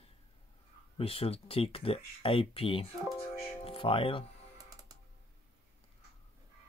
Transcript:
We should tick the AP file.